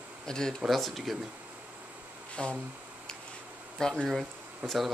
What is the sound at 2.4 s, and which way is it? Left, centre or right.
Speech, centre.